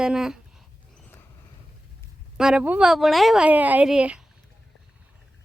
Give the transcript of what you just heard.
મારા પપ્પા પણ આવ્યા છે આયરે.